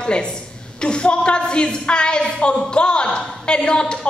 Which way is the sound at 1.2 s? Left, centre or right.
Left.